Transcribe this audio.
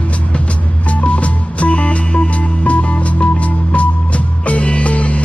(no speech)